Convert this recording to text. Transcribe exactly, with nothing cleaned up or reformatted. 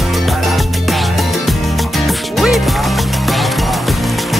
Uy.